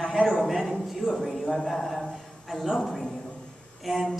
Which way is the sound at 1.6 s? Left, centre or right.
Centre.